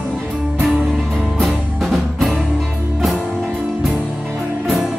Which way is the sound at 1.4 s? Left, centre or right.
Centre.